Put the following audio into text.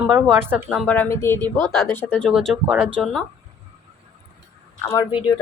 WhatsApp number আমি দিয়ে দিব তাদের সাথে যোগাযোগ করার জন্য। আমার ভিডিওটা।